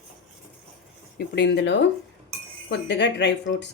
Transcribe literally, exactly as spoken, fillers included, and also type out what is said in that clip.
ఇప్పుడు ఇందులో కొద్దిగా డ్రై ఫ్రూట్స్.